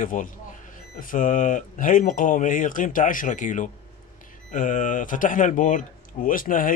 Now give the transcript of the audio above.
فولت. فهي المقاومة هي قيمتها 10 كيلو. فتحنا ال board وقسنا هي.